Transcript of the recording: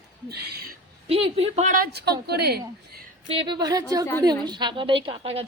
পেঁপে পাড়ার চক্করে, পেঁপে পাড়ার চক্করে আমার শাখাটাই কাটা গেছে।